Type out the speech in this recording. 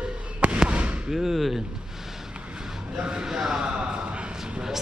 Good.